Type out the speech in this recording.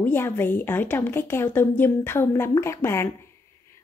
Gia vị ở trong cái keo tôm yum thơm lắm các bạn.